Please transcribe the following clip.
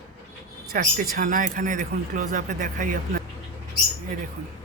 চারটে ছানা এখানে দেখুন, ক্লোজ আপে দেখাই আপনার। এই দেখুন।